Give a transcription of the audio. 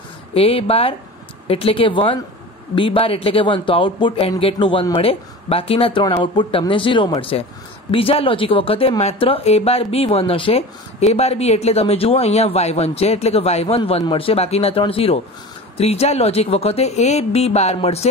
એ બાર એટલે કે વન, બી બાર એટલે કે વન, તો આઉટપુટ એન્ડ ગેટનું વન મળે. બાકીના ત્રણ આઉટપુટ તમને ઝીરો મળશે. બીજા લોજિક વખતે માત્ર એ બાર બી વન હશે. એ બાર બી એટલે તમે જુઓ, અહીંયા વાય વન છે, એટલે કે Y one one મળશે, બાકીના ત્રણ ઝીરો. ત્રીજા લોજિક વખતે એ બી બાર મળશે.